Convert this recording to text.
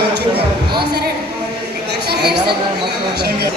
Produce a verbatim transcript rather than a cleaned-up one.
ಸರಿ.